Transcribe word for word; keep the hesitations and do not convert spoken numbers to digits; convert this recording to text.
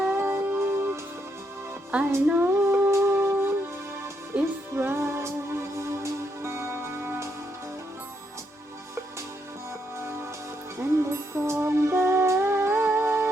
I know it's right. And the songbird.